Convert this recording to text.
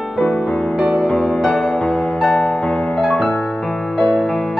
(no speech)